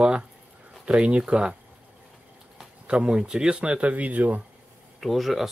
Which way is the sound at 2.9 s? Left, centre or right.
Right.